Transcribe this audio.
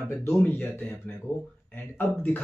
यहाँ पे दो मिल जाते हैं अपने को। एंड अब दिखा।